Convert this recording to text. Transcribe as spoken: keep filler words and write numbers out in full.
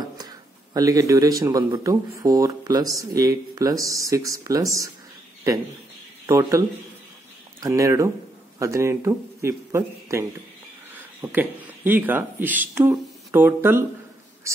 ಅಲ್ಲಿಗೆ ಡ್ಯೂರೇಷನ್ ಬಂದ್ಬಿಟ್ಟು four plus eight plus six plus ten, total ಹನ್ನೆರಡು, ಹದಿನೆಂಟು, ಇಪ್ಪತ್ತೆಂಟು. ಓಕೆ, ಈಗ ಇಷ್ಟು ಟೋಟಲ್.